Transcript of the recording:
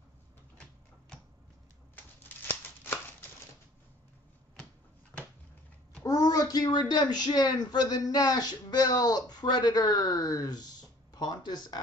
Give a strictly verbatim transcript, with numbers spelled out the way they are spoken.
Rookie redemption for the Nashville Predators, Pontus